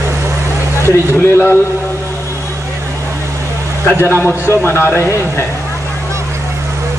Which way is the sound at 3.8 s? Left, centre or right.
Left.